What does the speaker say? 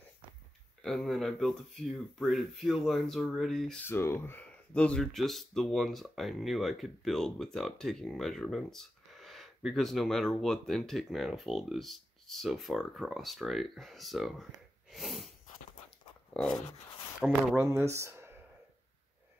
And then I built a few braided fuel lines already, so those are just the ones I knew I could build without taking measurements, because no matter what, the intake manifold is so far across, right? So I'm gonna run this.